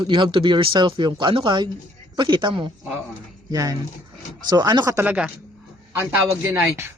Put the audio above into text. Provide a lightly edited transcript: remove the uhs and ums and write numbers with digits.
You have to be yourself, yung kung ano ka, pakita mo. Oo. Yan. So, ano ka talaga? Ang tawag din ay